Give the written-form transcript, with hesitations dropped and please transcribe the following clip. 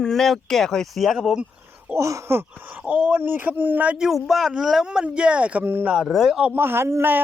แนวแก้ข้อยเสียครับผม โอ้ นี่ครับนะ อยู่บ้านแล้วมันแย่ครับนะ เลยออกมาหาแน